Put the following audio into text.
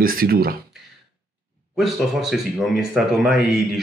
Investitura. Questo forse sì, non mi è stato mai,